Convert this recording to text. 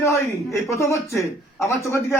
হয়নি, এই প্রথম হচ্ছে। আমার চোখের দিকে।